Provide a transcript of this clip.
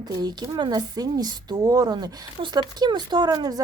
Які в мене сильні сторони. Ну, слабкі сторони.